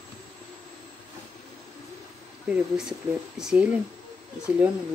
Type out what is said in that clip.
Теперь высыплю зелень, зеленый.